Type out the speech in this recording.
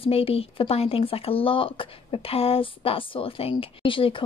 Maybe for buying things like a lock, repairs, that sort of thing. Usually come.